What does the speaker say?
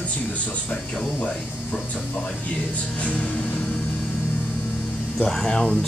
See the suspect go away for up to 5 years. The Hound.